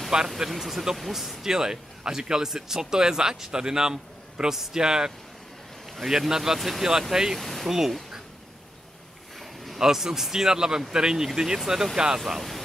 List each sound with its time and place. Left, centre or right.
0.4 s speech: centre
7.3 s a sound: centre
7.6 s speech: centre
9.4 s boat: centre
9.8 s speech: centre
12.3 s speech: centre